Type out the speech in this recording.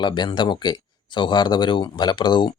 ബന്ധമൊക്കെ സൗഹാർദ്ദപരവും ഫലപ്രദവും.